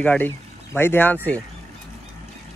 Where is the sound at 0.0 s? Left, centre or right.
Centre.